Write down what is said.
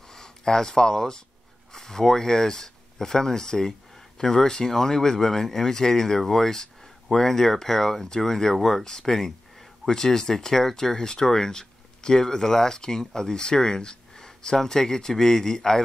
As follows: for his effeminacy, conversing only with women, imitating their voice, wearing their apparel, and doing their work, spinning, which is the character historians give of the last king of the Assyrians. Some take it to be the idol.